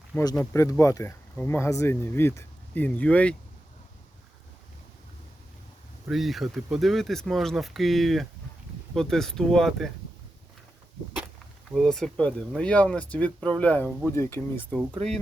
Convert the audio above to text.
Можна придбати в магазині від InUA. Приїхати подивитись можна в Києві, потестувати. Велосипеди в наявності. Відправляємо в будь-яке місто України.